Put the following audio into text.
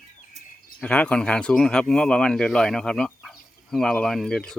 ราคาค่อนข้างสูงนะครับงัวประมาณเดือนร้อยเนาะครับเนาะงัวประมาณเดือน